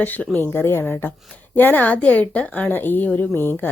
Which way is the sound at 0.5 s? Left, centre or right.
Left.